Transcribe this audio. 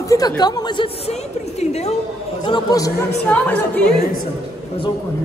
Fica calma, mas é sempre, entendeu? Eu não posso caminhar mais aqui. Faz a ocorrência.